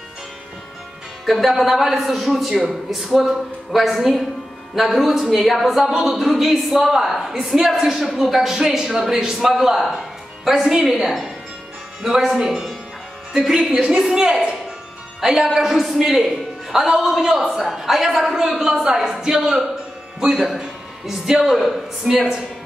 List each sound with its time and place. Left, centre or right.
1.2 s a woman's voice: centre
22.0 s a woman's voice: centre